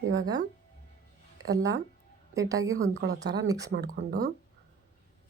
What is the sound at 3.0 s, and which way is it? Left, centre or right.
Speech, right.